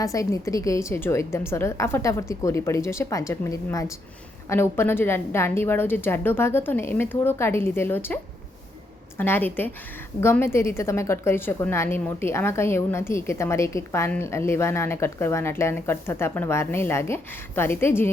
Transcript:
આ સાઈડ નીતરી ગઈ છે, જો એકદમ સરસ. આ ફટાફટથી કોરી પડી જશે 5 મિનિટમાં જ. અને ઉપરનો જે દાંડીવાળો જે જાડો ભાગ હતો ને, એ મેં થોડો કાઢી લીધેલો છે. અને આ રીતે ગમે તે રીતે તમે કટ કરી શકો, નાની મોટી. આમાં કંઈ એવું નથી કે તમારે એક એક પાન લેવાના અને કટ કરવાના, એટલે આને કટ થતાં પણ વાર નહીં લાગે. તો આ રીતે ઝીણી.